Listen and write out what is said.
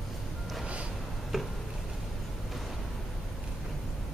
(no speech)